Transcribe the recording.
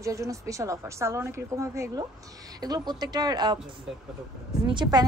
পূজার জন্য special offer. Salwar কিরকম হবে এগুলো? এগুলো প্রত্যেকটার নিচে প্যানেল।